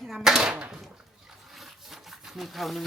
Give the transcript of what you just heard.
ทำให้อร่อย หนึ่งข้าวหนึ่ง